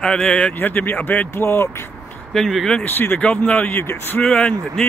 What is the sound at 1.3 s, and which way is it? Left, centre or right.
Speech, left.